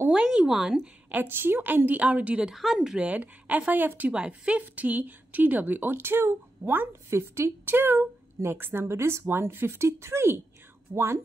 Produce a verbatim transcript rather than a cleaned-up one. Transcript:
O N E one, H U N D R E D hundred, F I F T Y fifty, T W O two, one fifty-two. Next number is one fifty-three. one.